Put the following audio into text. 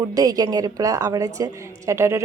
food കഴിക്കാൻ കയറിയപ്പോൾ അവിടെ വെച്ച് ചേട്ടായിയുടെ ഒരു